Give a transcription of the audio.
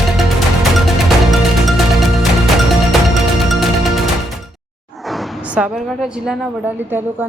સાબરકાંઠા જિલ્લાના વડાલી તાલુકાના.